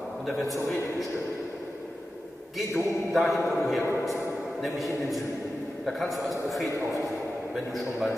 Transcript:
Und er wird zur Rede gestellt. Geh du dahin, wo du herkommst, nämlich in den Süden. Da kannst du als Prophet auftreten, wenn du schon mal